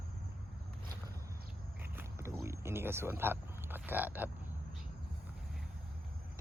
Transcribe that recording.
ดูอีกอันนี้ก็สวนผักผักกาดครับ